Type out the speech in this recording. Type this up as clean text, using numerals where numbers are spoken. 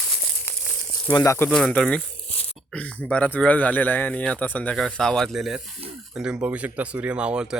तुम्हाला दाखवतो नंतर मी. बराच वेळ झालेला आहे आणि आता संध्याकाळ 6 वाजलेले आहेत आणि तुम्ही बघू शकता सूर्य मावळतोय.